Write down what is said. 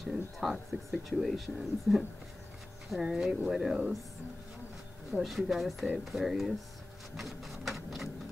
Toxic situations. All right, what else? What else you gotta say, Aquarius?